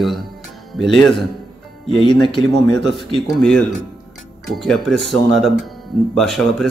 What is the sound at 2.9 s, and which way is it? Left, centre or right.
Speech, centre.